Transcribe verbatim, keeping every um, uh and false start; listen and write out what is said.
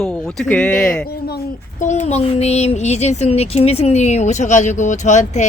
어떻게? 근데 꼬멍, 꽁멍님, 이진숙님, 김희숙님이 오셔가지고 저한테.